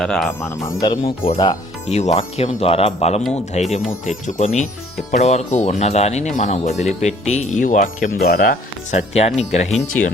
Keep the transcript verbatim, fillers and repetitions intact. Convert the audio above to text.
మనమందరము కూడా ఈ వాక్యం ద్వారా బలము ధైర్యము తెచ్చుకొని ఇప్పటి వరకు ఉన్నదానిని మనం వదిలిపెట్టి ఈ వాక్యం ద్వారా సత్యాన్ని గ్రహించి.